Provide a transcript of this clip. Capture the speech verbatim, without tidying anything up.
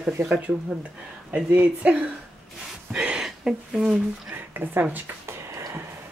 Я хочу одеть. Красавчик.